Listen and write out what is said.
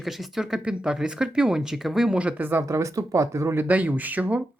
Шестерка пентаклей. Скорпіончики, ви можете завтра виступати в ролі дающого.